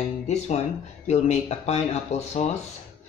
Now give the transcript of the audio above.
And this one will make a pineapple sauce.